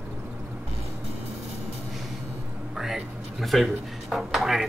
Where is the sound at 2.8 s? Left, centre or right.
Centre.